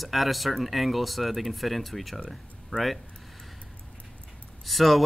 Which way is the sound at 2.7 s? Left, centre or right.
Left.